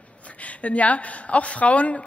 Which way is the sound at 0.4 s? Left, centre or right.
Left.